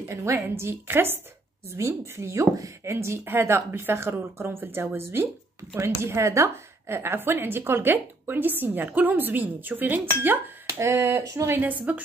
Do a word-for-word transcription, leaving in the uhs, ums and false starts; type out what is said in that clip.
الأنواع عندي كريست زوين فليو، عندي هذا بالفاخر والقرنفل تا هو زوين، وعندي هذا آه عفوا عندي كولغيت وعندي سينيال، كلهم زوينين. شوفي غير نتيا آه شنو غيناسبك.